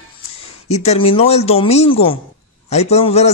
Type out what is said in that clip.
Y terminó el domingo. Ahí podemos ver.